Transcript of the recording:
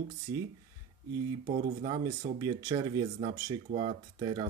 I porównamy sobie czerwiec na przykład teraz.